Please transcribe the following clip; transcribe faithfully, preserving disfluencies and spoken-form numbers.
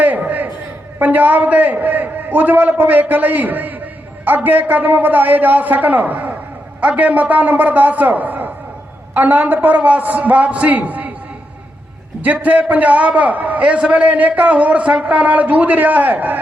پنجاب دے اجول بھوکھ لئی اگے قدم ودھائے جا سکن۔ اگے متا نمبر دس، آنند پور واپسی۔ جتھے پنجاب اس ویلے انیکاں ہور سنکٹاں نال جوجھ رہیا ہے۔